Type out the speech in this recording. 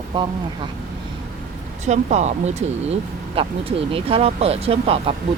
กล้องนะคะ เชื่อมต่อมือถือกับมือถือนี้ถ้าเราเปิดเชื่อมต่อกับบลู